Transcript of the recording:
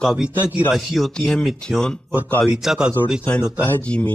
कविता की राशि होती है मिथुन और कविता का ज़ोडिएक साइन होता है जीमिनी।